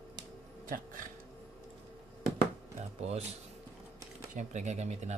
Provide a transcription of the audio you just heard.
Check. Tapos, syempre gagamitin natin.